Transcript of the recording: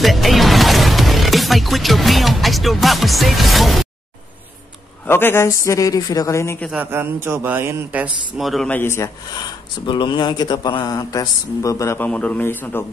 The AM. If I quit your BM, I still rock Mercedes. Oke guys, jadi di video kali ini kita akan cobain tes modul Magisk ya. Sebelumnya kita pernah tes beberapa modul Magisk untuk